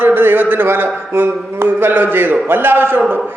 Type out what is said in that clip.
ദൈവത്തിന് വല്ലതും ചെയ്തു, വല്ല ആവശ്യമുണ്ടോ?